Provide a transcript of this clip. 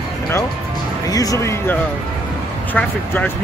You know? And usually traffic drives me